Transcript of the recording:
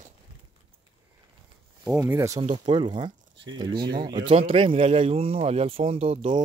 Oh, mira, son dos pueblos, ¿ah? Sí, el uno, son tres, mira, allá hay uno, allá al fondo, dos.